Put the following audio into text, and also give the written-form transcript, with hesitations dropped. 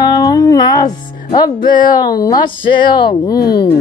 Mas, a bill, my shell.